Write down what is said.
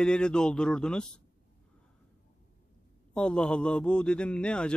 Doldururdunuz. Allah Allah, bu dedim ne acaba?